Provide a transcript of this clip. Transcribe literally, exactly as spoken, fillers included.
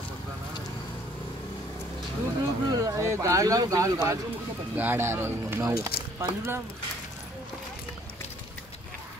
Guard આ રહ્યું નવું.